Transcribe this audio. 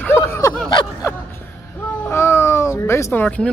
Oh, based on our community.